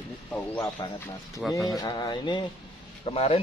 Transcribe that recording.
Ini tua banget, Mas. Tua banget. Ini kemarin.